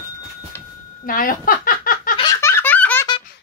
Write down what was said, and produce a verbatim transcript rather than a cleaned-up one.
哪有？